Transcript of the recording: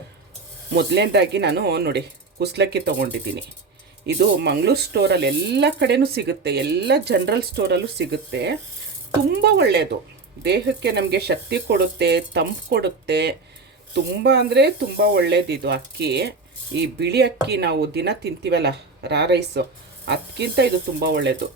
ಮೊದಲನೇದಾಗಿ ನಾನು ನೋಡಿ ಕುಸ್ಲಕ್ಕಿ ತೊಗೊಂಡಿದ್ದೀನಿ. ಇದು ಮಂಗಳೂರು ಸ್ಟೋರಲ್ಲಿ ಎಲ್ಲ ಕಡೆಯೂ ಸಿಗುತ್ತೆ, ಎಲ್ಲ ಜನರಲ್ ಸ್ಟೋರಲ್ಲೂ ಸಿಗುತ್ತೆ. ತುಂಬ ಒಳ್ಳೆಯದು, ದೇಹಕ್ಕೆ ನಮಗೆ ಶಕ್ತಿ ಕೊಡುತ್ತೆ, ತಂಪು ಕೊಡುತ್ತೆ. ತುಂಬ ಅಂದರೆ ತುಂಬ ಒಳ್ಳೆಯದಿದು ಅಕ್ಕಿ. ಈ ಬಿಳಿ ಅಕ್ಕಿ ನಾವು ದಿನ ತಿಂತೀವಲ್ಲ ರಾ ರೈಸು, ಅದಕ್ಕಿಂತ ಇದು ತುಂಬ ಒಳ್ಳೆಯದು.